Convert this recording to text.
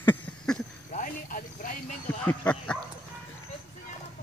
Fray, venga, va.